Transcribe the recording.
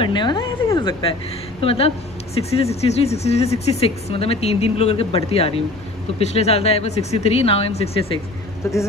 बढ़ने वाला, ऐसे कैसे हो सकता है? तो मतलब 60 से 63, 63 से 66, मतलब मैं 3-3 किलो करके बढ़ती आ रही हूँ। तो पिछले साल था I was 63, now I am 66। तो दिस.